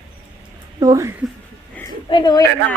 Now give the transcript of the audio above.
หนู ไม่รู้ยังไง